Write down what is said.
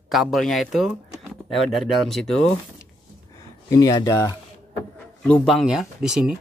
Kabelnya itu lewat dari dalam situ. Ini ada lubangnya di sini.